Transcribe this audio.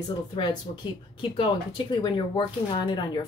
These little threads will keep going, particularly when you're working on it on your